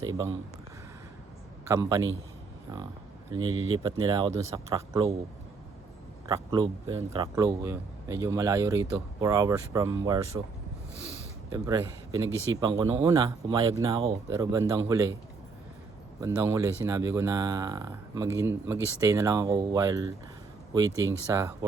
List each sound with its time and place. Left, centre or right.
0.0 s a man's voice: centre
1.6 s a man's voice: centre
3.5 s speech: right
4.0 s a man's voice: centre
6.2 s a man's voice: centre
11.5 s a man's voice: centre
16.2 s a man's voice: centre